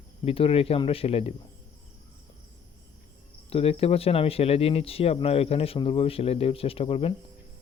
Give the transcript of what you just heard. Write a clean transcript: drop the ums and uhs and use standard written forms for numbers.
ভিতরে রেখে আমরা সেলাই দেব। তো দেখতে পাচ্ছেন আমি সেলাই দিয়ে নিচ্ছি, আপনারা এখানে সুন্দরভাবে সেলাই দেওয়ার চেষ্টা করবেন।